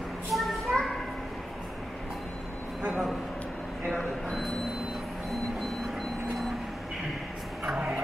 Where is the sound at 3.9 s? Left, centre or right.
Centre.